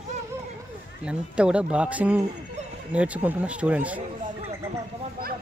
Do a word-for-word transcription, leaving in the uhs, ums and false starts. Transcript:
వీళ్ళంతా కూడా బాక్సింగ్ నేర్చుకుంటున్న స్టూడెంట్స్.